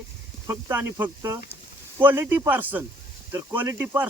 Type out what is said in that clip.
फक्त आणि फक्त क्वालिटी पार्सल. तर क्वालिटी.